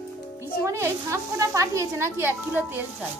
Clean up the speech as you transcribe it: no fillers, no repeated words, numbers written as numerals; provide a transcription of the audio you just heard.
পিসিমণি এই সাঁসকোটা পাঠিয়েছে নাকি 1 কিলো তেল চাই।